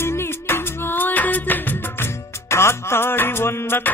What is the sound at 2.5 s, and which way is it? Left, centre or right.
Music, left.